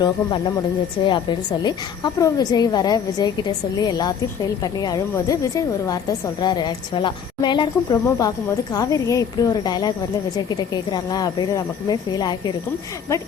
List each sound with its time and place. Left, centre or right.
0.0 s a woman's voice: centre